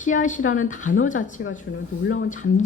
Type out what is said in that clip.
씨앗이라는 단어 자체가 주는 놀라운